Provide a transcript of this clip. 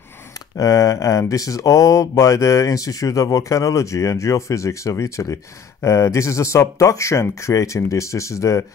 And this is all by the Institute of Volcanology and Geophysics of Italy. This is a subduction creating this. This is the